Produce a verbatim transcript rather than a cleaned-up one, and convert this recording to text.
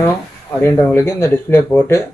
அப்படின்றவங்களுக்கு இந்த டிஸ்பிளே போட்டு.